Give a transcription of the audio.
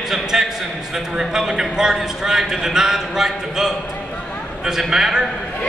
Of Texans that the Republican Party is trying to deny the right to vote. Does it matter?